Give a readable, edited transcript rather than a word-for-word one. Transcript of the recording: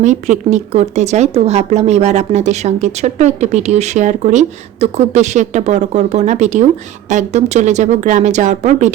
Picnic করতে যাই। তো ভাবলাম এবার আপনাদের সঙ্গে ছোট্ট একটা ভিডিও শেয়ার করি। তো খুব বেশি একটা বড় করব না ভিডিও, একদম চলে যাব গ্রামে যাওয়ার পর।